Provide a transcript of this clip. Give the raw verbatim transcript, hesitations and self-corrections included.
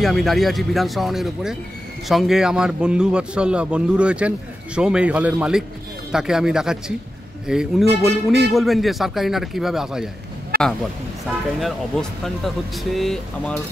আমি দাঁড়িয়ে আছি বিধান সরণির উপরে, সঙ্গে আমার বন্ধু বৎসল বন্ধু রয়েছেন সোম, এই হলের মালিক, তাকে আমি দেখাচ্ছি। এই উনিও বল উনিই বলবেন যে সার্কারিনার কীভাবে আসা যায়। হ্যাঁ বল। সার্কারিনার অবস্থানটা হচ্ছে আমার।